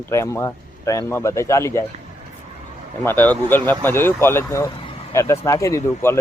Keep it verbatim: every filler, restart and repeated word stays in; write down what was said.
ટ્રેનમાં ટ્રેનમાં બધે ચાલી જાય. એ માટે હવે ગૂગલ મેપમાં જોયું, કોલેજનું એડ્રેસ નાખી દીધું કોલેજ.